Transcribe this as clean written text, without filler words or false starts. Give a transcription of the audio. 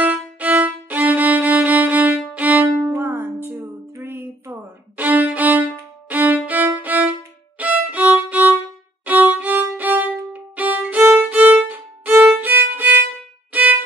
1, 2, 3, 4.